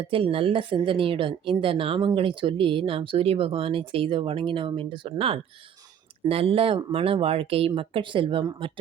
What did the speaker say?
நல்ல சிந்தனையுடன் இந்த நாமங்களை சொல்லி நாம் சூரிய பகவானை செய்து வணங்கினோம் என்று சொன்னால் நல்ல மன வாழ்க்கை, மக்கள் செல்வம் மற்றும்.